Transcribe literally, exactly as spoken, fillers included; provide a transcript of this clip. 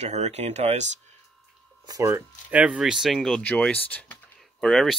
Hurricane ties for every single joist or every